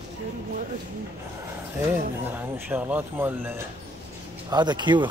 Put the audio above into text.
إيه يعني شغلات مال هذا كيوي.